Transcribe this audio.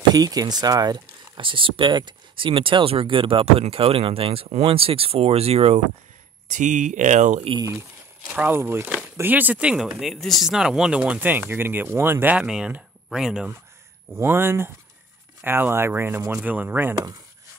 Peek inside. I suspect. See, Mattel's were good about putting coding on things. 1640 TLE. Probably. But here's the thing, though. This is not a one-to-one thing. You're going to get one Batman random, one ally random, one villain random.